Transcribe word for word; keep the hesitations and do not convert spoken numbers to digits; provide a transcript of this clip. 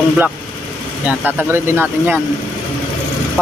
Block. Yan, tatanggalin din natin yan.